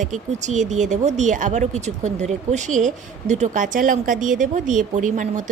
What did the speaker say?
কুচিয়ে দিয়ে দেবো। দিয়ে আবারও কিছুক্ষণ ধরে কষিয়ে দুটো কাঁচা লঙ্কা দিয়ে দেবো। দিয়ে পরিমাণ মতো।